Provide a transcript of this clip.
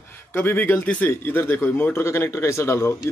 कभी भी गलती से इधर देखो मोटर का कनेक्टर कैसा डाल रहा हूँ।